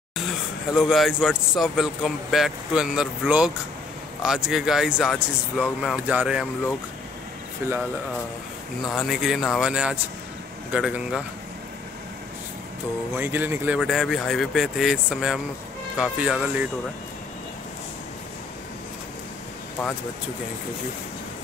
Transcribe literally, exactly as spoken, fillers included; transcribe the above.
Hello guys, what's up, welcome back to another vlog. आज के guys, आज इस व्लॉग में हम जा रहे हैं हम लोग फ़िलहाल नहाने के लिए, नहाने आज गढ़गंगा, तो वहीं के लिए निकले बैठे हैं। अभी हाईवे पे थे इस समय हम, काफ़ी ज़्यादा लेट हो रहा है, पाँच बज चुके हैं क्योंकि।